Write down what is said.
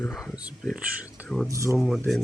Збільшити. От зум 1.